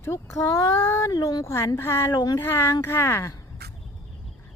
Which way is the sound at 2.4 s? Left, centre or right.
Left.